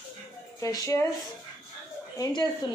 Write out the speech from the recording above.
Precious, ఏం చేస్తున్నా?